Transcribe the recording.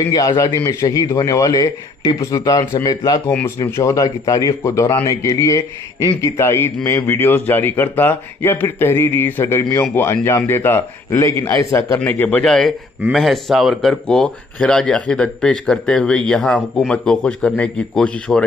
जंग आज़ादी में शहीद होने वाले टीपू सुल्तान समेत लाखों मुस्लिम शहदा की तारीख को दोहराने के लिए इनकी ताईद में वीडियोस जारी करता या फिर तहरीरी सरगर्मियों को अंजाम देता, लेकिन ऐसा करने के बजाय महज सावरकर को खिराज अक़ीदत पेश करते हुए यहाँ हुकूमत को खुश करने की कोशिश हो रही।